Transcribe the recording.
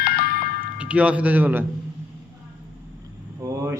কী কী অসুবিধা হয়েছে বলো? ওই।